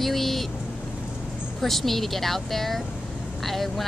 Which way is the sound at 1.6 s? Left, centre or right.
Centre.